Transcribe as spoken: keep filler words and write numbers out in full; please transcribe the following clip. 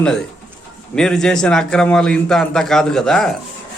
ఉన్నది. మీరు చేసిన అక్రమాలు ఇంత అంతా కాదు కదా.